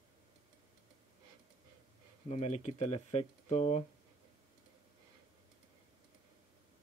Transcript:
No me le quita el efecto.